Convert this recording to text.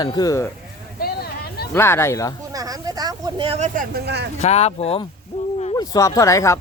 นั่นคือ ล่าได้เหรอ คุณอาหารไปทางคุณเนี่ยว่าสั่นมันมา ครับผมบู๊ยสอบเท่าไหร่ครับ